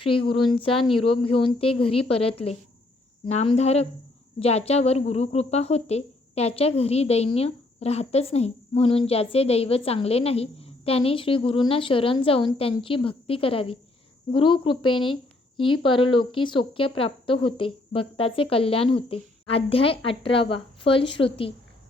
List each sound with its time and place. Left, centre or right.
0.0 s speech: left